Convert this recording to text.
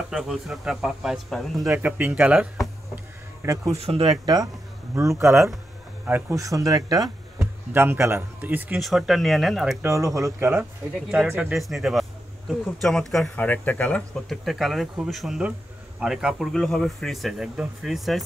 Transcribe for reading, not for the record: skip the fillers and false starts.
আপনারা হোলসেল একটা প্রাইস পাবেন। সুন্দর একটা পিঙ্ক কালার, এটা খুব সুন্দর একটা ব্লু কালার, আর খুব সুন্দর একটা জাম কালার। তো স্ক্রিনশটটা নিয়ে নেন। আর একটা হলো হলুদ কালার। চারটা ড্রেস নিতে পারেন। তো খুব চমৎকার আর একটা কালার, প্রত্যেকটা কালারে খুবই সুন্দর। আর এই কাপড়গুলো হবে ফ্রি সাইজ, একদম ফ্রি সাইজ।